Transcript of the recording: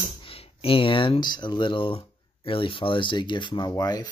And a little early Father's Day gift for my wife.